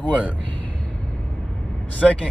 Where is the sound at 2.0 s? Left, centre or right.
Left.